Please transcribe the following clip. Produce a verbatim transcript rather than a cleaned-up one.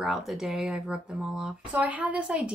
Throughout the day, I've rubbed them all off. So I had this idea.